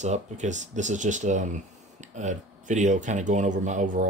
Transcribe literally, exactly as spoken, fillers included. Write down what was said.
Up because this is just um, a video kind of going over my overall.